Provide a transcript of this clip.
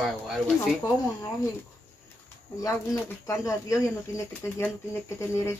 O algo así. No, ¿cómo no? Ya uno buscando a Dios ya no tiene que tener.